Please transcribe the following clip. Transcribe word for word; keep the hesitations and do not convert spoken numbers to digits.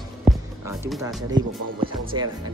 À, chúng ta sẽ đi một vòng về thân xe này.